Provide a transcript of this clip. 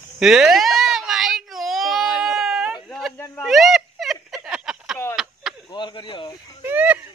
A my God! Ranjan Baba. Call करियो।